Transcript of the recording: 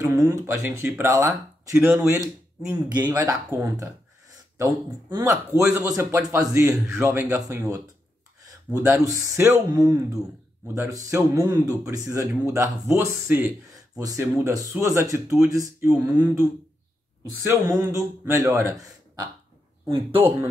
Mundo pra gente ir pra lá. Tirando ele, ninguém vai dar conta. Então, uma coisa você pode fazer, jovem gafanhoto: mudar o seu mundo. Mudar o seu mundo precisa de mudar você. Você muda suas atitudes e o mundo, o seu mundo melhora. O entorno.